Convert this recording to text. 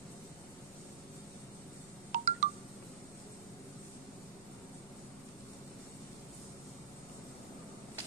(no speech)